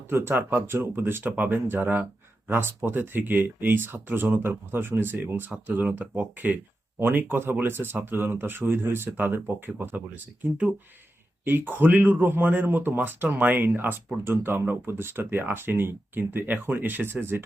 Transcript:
4-5 জন উপদেষ্টা পাবেন যারা রাজপথে থেকে এই ছাত্র জনতার কথা শুনেছে এবং ছাত্র জনতার পক্ষে অনেক কথা বলেছে, ছাত্র জনতা শহীদ হয়েছে তাদের পক্ষে কথা বলেছে। কিন্তু এই খলিলুর রহমানের মতো মাস্টার মাইন্ড আজ পর্যন্ত আমরা উপদেষ্টাতে আসেনি, কিন্তু এখন এসেছে। যেটা।